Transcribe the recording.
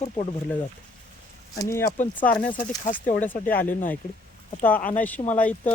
पोट भरलं जातं आणि आपण चारण्यासाठी खास तेवढ्यासाठी आलो नाही इकडे. आता अनायशी मला इथं.